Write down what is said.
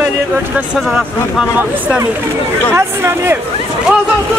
Əliyev ölkədə söz azadlığını tanımaq istəmir. Əziz Məmmiyev, azadlıq!